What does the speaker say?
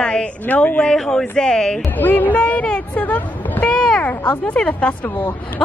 No Way Jose. We made it to the fair. I was going to say the festival.